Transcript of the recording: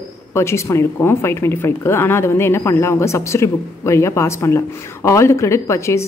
Purchase பண்ணியிருக்கோம் 525க்கு. ஆனால் அதை வந்து என்ன பண்ணல, அவங்க சப்சிடி புக் வழியாக பாஸ் பண்ணல. All the credit purchase.